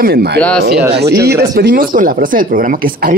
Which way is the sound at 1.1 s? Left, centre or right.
Right.